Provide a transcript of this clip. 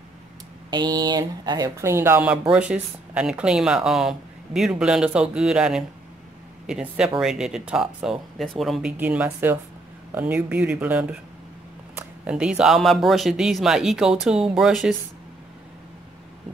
And I have cleaned all my brushes. I done cleaned my beauty blender so good it didn't separate it at the top. So that's what I'm gonna be getting myself, a new beauty blender. And these are all my brushes. These are my EcoTool brushes.